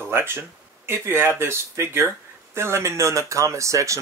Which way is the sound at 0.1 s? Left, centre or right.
Right.